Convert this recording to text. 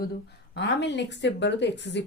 ಆಮೇಲೆ next step ಬರೋದು X is.